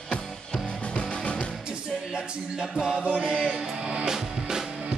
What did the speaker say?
Que celle-là tu l'as pas volée.